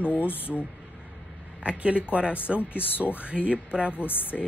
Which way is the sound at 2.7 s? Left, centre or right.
Left.